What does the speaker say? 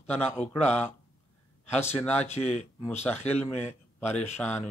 پوښتنه وکړه، هسې نه چې موسی خېل مې پریشان.